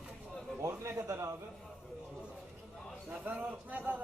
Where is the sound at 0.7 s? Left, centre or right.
Right.